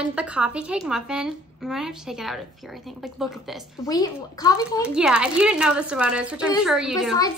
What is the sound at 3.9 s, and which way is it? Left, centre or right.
Speech, centre.